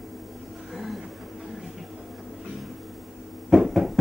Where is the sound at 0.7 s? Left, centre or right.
Centre.